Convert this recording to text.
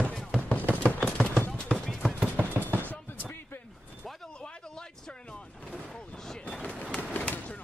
Something's beeping. Something's beeping. Why the lights turning on? Holy shit. Turn.